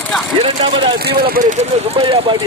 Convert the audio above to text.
இரண்டாவதாக சீவலப்பேரி சேர்ந்த சுப்பையா பாண்டி.